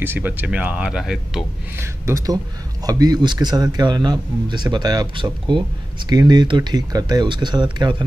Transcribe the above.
किसी बच्चे में आ रहा है तो। दोस्तों अभी उसके साथ साथ क्या हो रहा है ना, जैसे बताया आप सबको, स्किन डिजीज तो ठीक करता है, उसके साथ साथ क्या होता है।